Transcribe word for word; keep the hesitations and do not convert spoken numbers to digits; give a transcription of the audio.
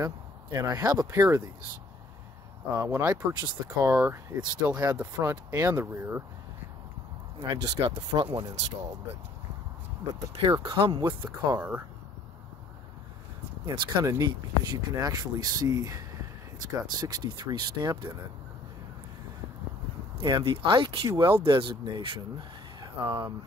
And I have a pair of these. Uh, when I purchased the car, it still had the front and the rear. I just got the front one installed, but, but the pair come with the car. And it's kinda neat because you can actually see it's got sixty-three stamped in it. And the I Q L designation, um,